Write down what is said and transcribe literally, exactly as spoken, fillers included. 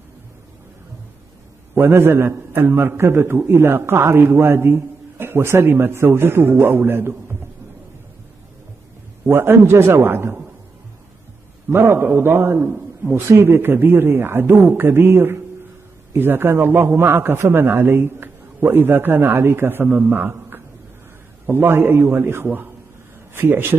ونزلت المركبة إلى قعر الوادي وسلمت زوجته وأولاده، وأنجز وعده. مرض عضال، مصيبة كبيرة، عدو كبير. إذا كان الله معك فمن عليك، وإذا كان عليك فمن معك. والله أيها الإخوة، في عشرين.